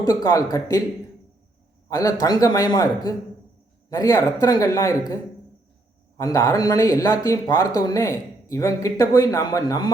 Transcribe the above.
கோட்டுக்கால் கட்டில், அதில் தங்கமயமாக இருக்குது, நிறையா ரத்னங்கள்லாம் இருக்குது. அந்த அரண்மனை எல்லாத்தையும் பார்த்த உடனே இவன் கிட்ட போய் நம்ம